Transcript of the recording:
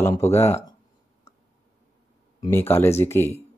తలంపుగా మీ కాలేజీకి.